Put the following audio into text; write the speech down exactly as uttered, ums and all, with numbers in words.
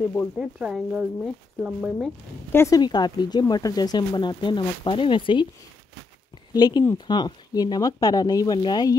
बोलते हैं, ट्रायंगल में, लंबे में, कैसे भी काट लीजिए, मटर जैसे हम बनाते हैं नमक पारे वैसे ही। लेकिन हाँ, ये नमक पारा नहीं बन रहा है।